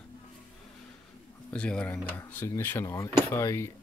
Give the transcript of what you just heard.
Where's the other end there? So ignition on. If I